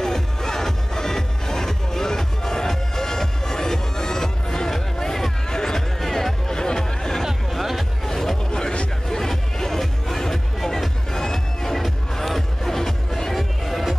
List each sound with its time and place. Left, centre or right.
0.0 s music: centre
7.5 s music: centre
8.1 s music: centre